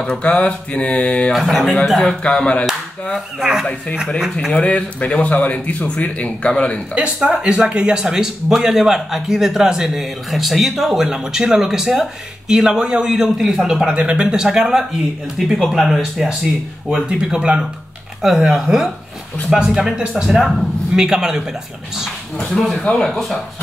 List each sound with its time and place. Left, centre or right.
0.0 s mantra: centre
1.3 s a man's voice: centre
2.2 s mantra: centre
3.3 s a man's voice: centre
4.5 s mantra: left
7.2 s a man's voice: centre
22.5 s a man's voice: centre